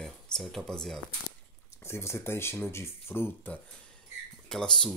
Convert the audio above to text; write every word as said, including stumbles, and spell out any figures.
Certo, rapaziada? Se você tá enchendo de fruta, aquela sujeira.